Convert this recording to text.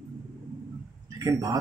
लेकिन बात।